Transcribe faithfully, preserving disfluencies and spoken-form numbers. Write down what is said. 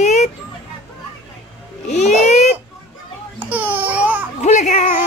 Eat! Bulaga!